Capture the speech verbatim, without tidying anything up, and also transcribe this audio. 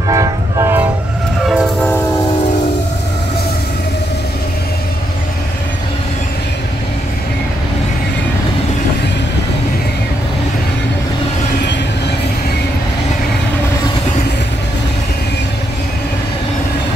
(no speech)